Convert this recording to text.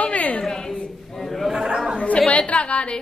Se puede tragar, ¿eh?